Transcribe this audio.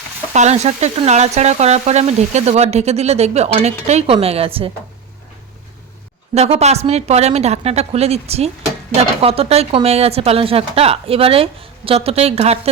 পালং শাকটা একটু নাড়াচাড়া করার পরে আমি ঢেকে দেবো, আর ঢেকে দিলে দেখবে অনেকটাই কমে গেছে। দেখো 5 মিনিট পরে আমি ঢাকনাটা খুলে দিচ্ছি। দেখো কতটাই কমে গেছে পালং শাকটা। এবারে যতটাই ঘাটতে